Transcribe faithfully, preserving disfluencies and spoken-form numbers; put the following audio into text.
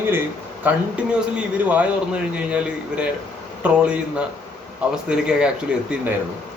Continuously ഇവർ വായ തുറന്നു കഴിഞ്ഞ് കഴിഞ്ഞാൽ ഇവരെ ട്രോൾ ചെയ്യുന്ന അവസ്ഥയിലേക്കൊക്കെ ആക്ച്വലി എത്തിയിട്ടുണ്ടായിരുന്നു.